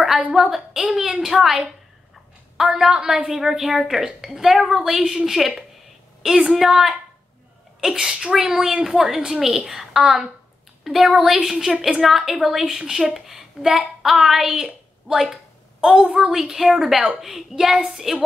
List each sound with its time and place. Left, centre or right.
0.3 s a woman's voice: centre